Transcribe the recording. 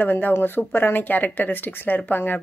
வந்து அவங்க சூப்பரான கேரக்டரிஸ்டிக்ஸில் இருப்பாங்க.